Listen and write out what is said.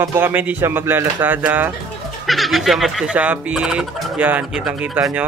Po kami, hindi siya maglalasada, hindi siya magsha-Shopee. Yan, kitang-kita nyo.